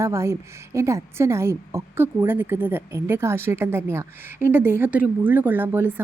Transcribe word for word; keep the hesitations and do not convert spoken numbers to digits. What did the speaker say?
ഭർത്താവായും എന്റെ അച്ഛനായും ഒക്കെ കൂടെ നിൽക്കുന്നത് എന്റെ കാശിയേട്ടൻ തന്നെയാണ്. എന്റെ ദേഹത്തൊരു മുള്ളു കൊള്ളാൻ പോലും.